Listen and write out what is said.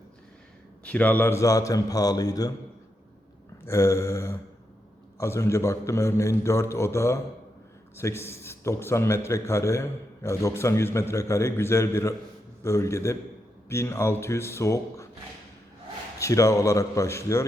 Kiralar zaten pahalıydı. Az önce baktım, örneğin 4 oda 90 metrekare ya 90-100 metrekare güzel bir bölgede 1600 soğuk kira olarak başlıyor.